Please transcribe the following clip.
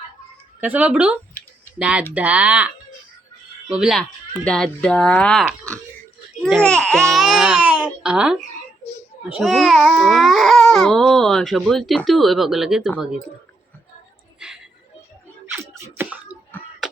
कसं बाबडू? दादा बबला, दादा दादा. आ असं बोल. ओ, असं बोलते तू. हे बघ, लगेच बघितलं.